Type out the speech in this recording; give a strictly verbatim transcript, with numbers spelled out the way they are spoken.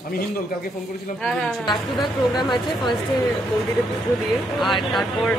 আমি হিন্দোল কালকে ফোন করেছিলাম। হ্যাঁ হ্যাঁ, back to back programme আছে। ফার্স্টে মন্দিরে পুজো দিয়ে আর তারপর।